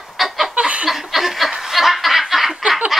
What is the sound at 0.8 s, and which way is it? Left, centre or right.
Chuckle, centre.